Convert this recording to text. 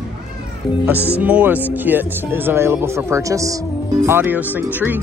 A s'mores kit is available for purchase. AudioSync tree.